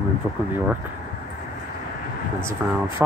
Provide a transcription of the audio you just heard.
In Brooklyn, New York. It's around